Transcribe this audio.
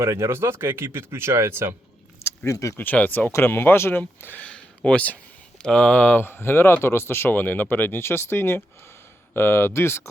Передня роздатка, який підключається. Він підключається окремим важелем. Ось. Генератор розташований на передній частині. Диск.